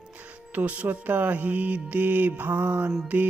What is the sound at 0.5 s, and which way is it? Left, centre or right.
Speech, right.